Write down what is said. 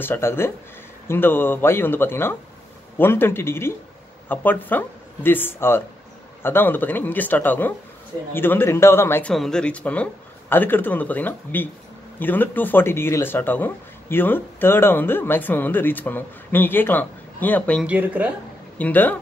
Start ஆகுது. இந்த Y வந்து பார்த்தீங்கன்னா 120 degree apart from this R. அதான் வந்து பார்த்தீங்கன்னா இங்கே ஸ்டார்ட் ஆகும். இது வந்து ரெண்டாவதாக மேக்ஸிமம் வந்து ரீச் பண்ணும். அதுக்கடுத்து வந்து பார்த்தீங்கன்னா பி, இது வந்து 240 டிகிரியில் ஸ்டார்ட் ஆகும். இது வந்து தேர்டாக வந்து மேக்ஸிமம் வந்து ரீச் பண்ணும். நீங்கள் கேட்கலாம், ஏன் அப்போ இங்கே இருக்கிற இந்த